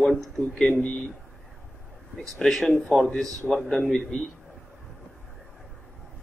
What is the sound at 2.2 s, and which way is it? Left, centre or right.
Speech, centre.